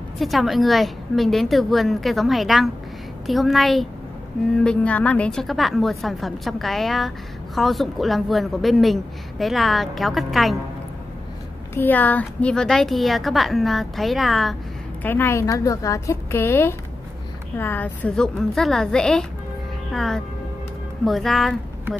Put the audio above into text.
Xin chào mọi người, mình đến từ vườn cây giống Hải Đăng. Thì hôm nay mình mang đến cho các bạn một sản phẩm trong cái kho dụng cụ làm vườn của bên mình, đấy là kéo cắt cành. Thì nhìn vào đây thì các bạn thấy là cái này nó được thiết kế là sử dụng rất là dễ. Mở ra.